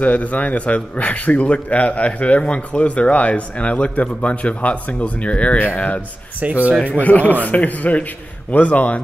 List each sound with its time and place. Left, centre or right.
0.0 s a man's voice: left
6.4 s speech: right
6.8 s a man's voice: left